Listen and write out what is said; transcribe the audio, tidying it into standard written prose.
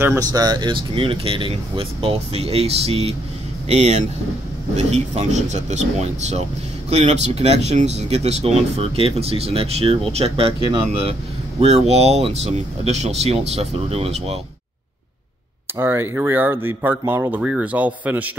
Thermostat is communicating with both the AC and the heat functions at this point. So cleaning up some connections and get this going for camping season next year. We'll check back in on the rear wall and some additional sealant stuff that we're doing as well. All right, here we are, the park model. The rear is all finished